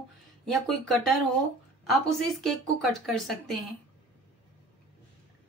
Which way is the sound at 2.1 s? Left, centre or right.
Centre.